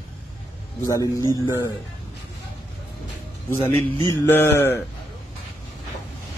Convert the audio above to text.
Vous allez lire l'heure. Vous allez lire l'heure.